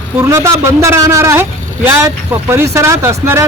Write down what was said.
पूर्णतः बंद राहणार आहे. या परिसरात असणाऱ्या.